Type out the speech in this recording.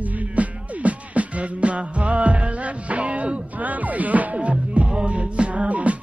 'Cause my heart loves you. I'm so confused. All the time.